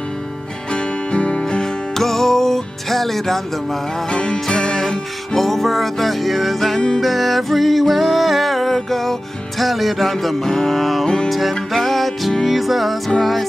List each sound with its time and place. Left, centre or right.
0.7 s music: left
1.4 s music: centre
4.1 s music: left; by 13.5 s centre